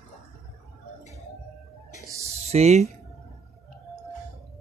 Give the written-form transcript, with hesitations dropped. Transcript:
Sí.